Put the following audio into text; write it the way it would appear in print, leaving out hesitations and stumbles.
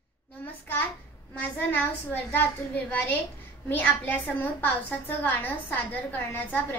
नमस्कार, माझं नाव स्वर्धा अतुल व्यवहारे. मी आपल्यासमोर पावसाचं गाणं सादर करण्याचा प्रयत्न.